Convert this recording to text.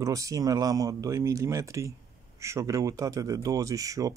Grosime lamă 2 mm și o greutate de 28.